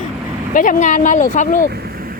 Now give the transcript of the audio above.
ไปทำงานมาเหรอครับลูก?